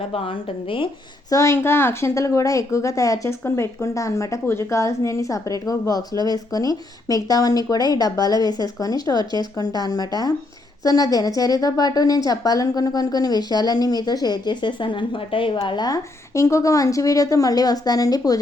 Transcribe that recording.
బాగుంటుంది. సో ఇంకా అక్షంతలు కూడా ఎక్కువగా తయారు చేసుకొని పెట్టుకుంటాను అనమాట. పూజ కావాల్సినవి సపరేట్గా ఒక బాక్స్లో వేసుకొని మిగతావన్నీ కూడా ఈ డబ్బాలో వేసేసుకొని స్టోర్ చేసుకుంటాను అనమాట. సో నా దినచర్యతో పాటు నేను చెప్పాలనుకున్న కొన్ని కొన్ని విషయాలన్నీ మీతో షేర్ చేసేసాను అనమాట ఇవాళ. ఇంకొక మంచి వీడియోతో మళ్ళీ వస్తానండి. పూజ.